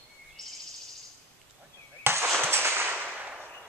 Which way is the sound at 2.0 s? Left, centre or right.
Right.